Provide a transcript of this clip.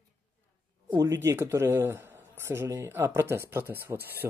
У людей, которые, к сожалению. А, протез, вот все.